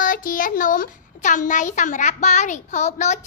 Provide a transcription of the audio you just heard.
ជានំចំណីសម្រាប់បរិភោគដូច។